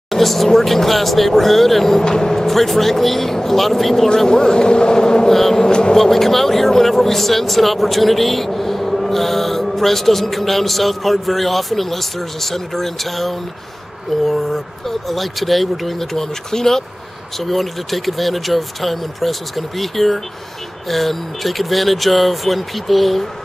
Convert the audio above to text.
This is a working class neighborhood, and quite frankly, a lot of people are at work. But we come out here whenever we sense an opportunity. Press doesn't come down to South Park very often unless there's a senator in town, or like today, we're doing the Duwamish cleanup. So we wanted to take advantage of time when press was going to be here and take advantage of when people